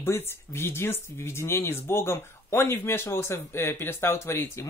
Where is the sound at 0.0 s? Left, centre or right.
Left.